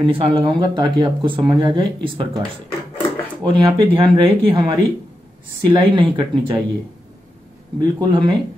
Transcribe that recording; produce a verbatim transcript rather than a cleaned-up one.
निशान लगाऊंगा ताकि आपको समझ आ जाए इस प्रकार से। और यहाँ पे ध्यान रहे कि हमारी सिलाई नहीं कटनी चाहिए, बिल्कुल हमें।